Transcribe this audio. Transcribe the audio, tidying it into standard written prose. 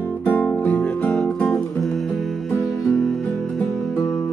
Rivelato è.